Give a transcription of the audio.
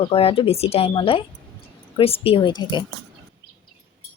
পকৰাটো বেছি টাইমলৈ ক্ৰিস্পি হৈ থাকে।